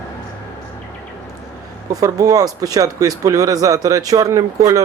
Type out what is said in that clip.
Пофарбував спочатку із пульверизатора чорним кольором.